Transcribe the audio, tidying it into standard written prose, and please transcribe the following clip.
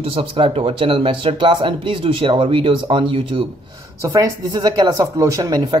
To subscribe to our channel MedStud Class and please do share our videos on YouTube. So friends, this is a Calosoft lotion manufactured